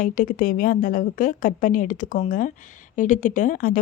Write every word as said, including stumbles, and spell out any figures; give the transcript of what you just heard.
ஹைட்டுக்கு தேவையோ அந்த அளவுக்கு கட் பண்ணி எடுத்துக்கோங்க. எடுத்துகிட்டு அதை.